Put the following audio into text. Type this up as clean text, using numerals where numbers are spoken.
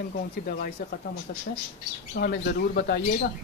कौन सी दवाई से ख़त्म हो सकते हैं, तो हमें ज़रूर बताइएगा।